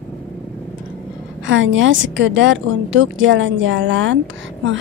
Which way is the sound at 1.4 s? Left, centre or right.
Right.